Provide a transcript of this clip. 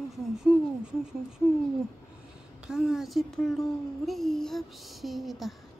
슝슝슝슝슝 강아지 풀놀이 합시다.